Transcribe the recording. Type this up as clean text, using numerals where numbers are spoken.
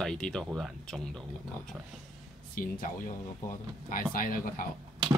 細啲都好難中到個頭槌。跣走咗個波都太細啦個頭。